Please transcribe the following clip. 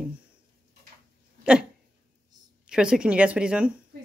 Carissa, can you guess what he's doing?